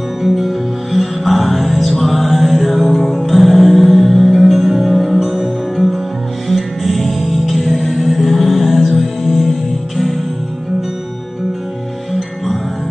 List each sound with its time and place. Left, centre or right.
0.2 s music: centre
7.8 s music: centre
8.4 s music: centre